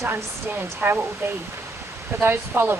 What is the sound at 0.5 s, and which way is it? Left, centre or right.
Speech, right.